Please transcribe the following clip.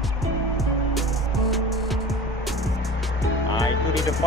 Nah, itu di depan.